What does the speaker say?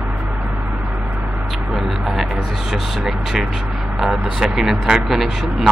Well, as it's just selected the second and third connection.